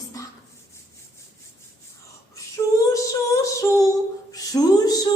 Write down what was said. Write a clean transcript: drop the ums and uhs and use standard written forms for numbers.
Так. Шу-шу-шу, шу-шу.